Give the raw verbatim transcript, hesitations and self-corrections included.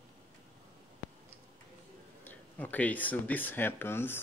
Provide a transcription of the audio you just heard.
Okay, so this happens.